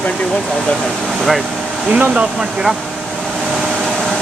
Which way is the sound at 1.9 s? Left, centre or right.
Right.